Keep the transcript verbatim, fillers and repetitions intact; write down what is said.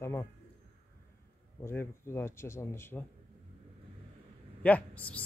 Tamam. Oraya bir kutu daha açacağız anlaşılan. Gel. Pıs pıs.